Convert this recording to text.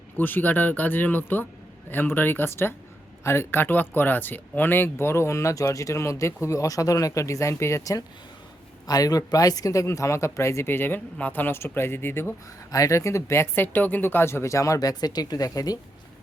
কুশি কাটার কাজের মতো এমব্রয়ডারি কাজটা, আর কাটওয়ার্ক করা আছে। অনেক বড় ওড়না জর্জেটের মধ্যে, খুবই অসাধারণ একটা ডিজাইন পেয়ে যাচ্ছেন। আর এগুলোর প্রাইস কিন্তু একদম ধামাকা প্রাইসে পেয়ে যাবেন, মাথা নষ্ট প্রাইসে দিয়ে দেবো। আর এটার কিন্তু ব্যাক সাইডটাও কিন্তু কাজ হবে, জামার ব্যাক সাইডটা একটু দেখাই দিই।